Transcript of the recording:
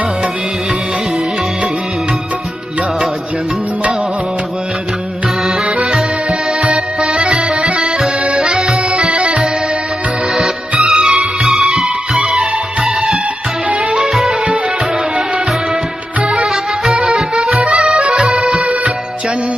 या जन्मावर.